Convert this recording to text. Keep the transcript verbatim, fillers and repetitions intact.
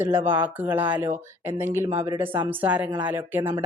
വാക്കുകളാലോ എന്തെങ്കിലും അവരുടെ സംസാരങ്ങളാലോ ഒക്കെ നമ്മുടെ.